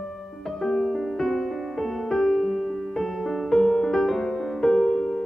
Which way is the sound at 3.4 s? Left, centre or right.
Centre.